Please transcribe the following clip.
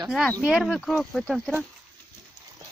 Да, первый круг, потом второй.